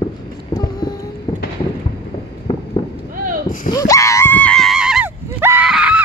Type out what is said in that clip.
Whoa.